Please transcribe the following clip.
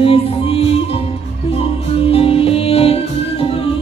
Siti.